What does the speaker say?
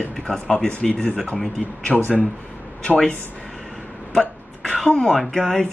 Because obviously this is a community chosen choice. But come on guys,